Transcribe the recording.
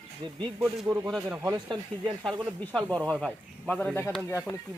যে বিগ বডির গরু কোথা কেন, হলস্টাইন ফ্রিজিয়ান সারগুলো বিশাল বড় হয় ভাই। বাজারে দেখা দেন যে এখন কি।